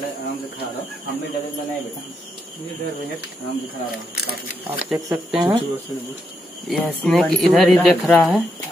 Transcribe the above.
आराम से खड़ा रहो, हम भी डरे बनाए बेटा, मुझे डर नहीं है, आराम से खड़ा रहो। आप देख सकते हैं यह स्नेक इधर ही देख रहा है।